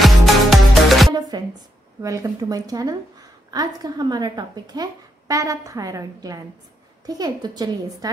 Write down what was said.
Hello friends, welcome to my channel. आज का हमारा टॉपिक है पैराथायरॉयड ग्लैंड्स। ठीक है, तो चलिए स्टार्ट।